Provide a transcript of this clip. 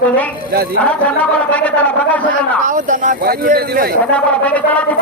చెన్నకోల పైకెత్తాల ప్రకాష్ అన్న. చెన్నకోల పైకెత్తాల.